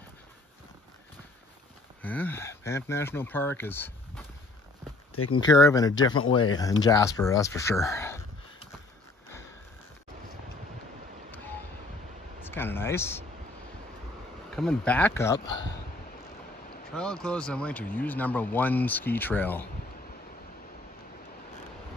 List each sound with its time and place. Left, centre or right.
2.0 s speech: centre
5.1 s speech: left
5.5 s speech: centre
11.3 s a sound: centre
12.4 s speech: centre
14.5 s speech: centre
16.9 s speech: centre